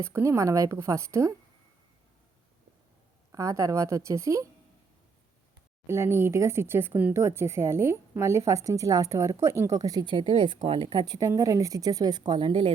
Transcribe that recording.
వేసుకుని మన వైపుకు ఫస్ట్, ఆ తర్వాత వచ్చేసి ఇలా నీట్గా స్టిచ్ చేసుకుంటూ వచ్చేసేయాలి. మళ్ళీ ఫస్ట్ నుంచి లాస్ట్ వరకు ఇంకొక స్టిచ్ అయితే వేసుకోవాలి. ఖచ్చితంగా 2 స్టిచెస్ వేసుకోవాలండి.